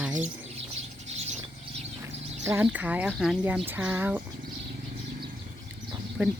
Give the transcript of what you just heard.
ร้านขายอาหารยามเช้า เพิ่น